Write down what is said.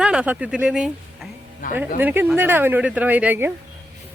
ആണോ സത്യത്തില് നീ? നിനക്ക് എന്താണ് അവനോട് ഇത്ര വൈരാഗ്യം?